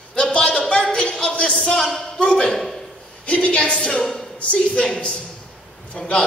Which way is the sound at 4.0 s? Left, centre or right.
Centre.